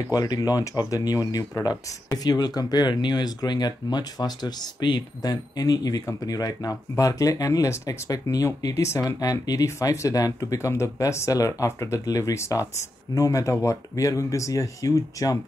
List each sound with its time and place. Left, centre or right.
0.1 s speech: left